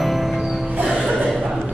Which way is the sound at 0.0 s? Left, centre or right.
Centre.